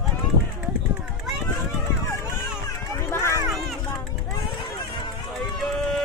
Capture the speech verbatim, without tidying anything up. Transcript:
Di ba hangin? Di ba hangin?